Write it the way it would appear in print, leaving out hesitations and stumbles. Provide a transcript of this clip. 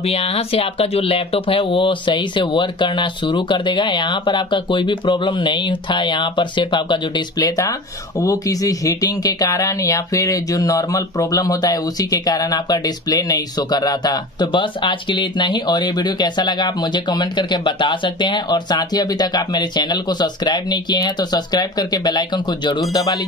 अब यहाँ से आपका जो लैपटॉप है वो सही से वर्क करना शुरू कर देगा। यहाँ पर आपका कोई भी प्रॉब्लम नहीं था, यहाँ पर सिर्फ आपका जो डिस्प्ले था वो किसी हीटिंग के कारण या फिर जो नॉर्मल प्रॉब्लम होता है उसी के कारण आपका डिस्प्ले नहीं शो कर रहा था। तो बस आज के लिए इतना ही। और ये वीडियो कैसा लगा आप मुझे कमेंट करके बता सकते हैं। और साथ ही अभी तक आप मेरे चैनल को सब्सक्राइब नहीं किए हैं तो सब्सक्राइब करके बेल आइकन को जरूर दबा लीजिए।